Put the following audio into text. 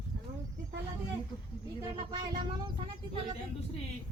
मग तिथला ते इकडला पाहिला म्हणून सणा तिथला. दुसरी.